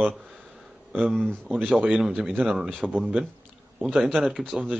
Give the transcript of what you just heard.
Und ich auch eh mit dem Internet noch nicht verbunden bin. Unter Internet gibt es offensichtlich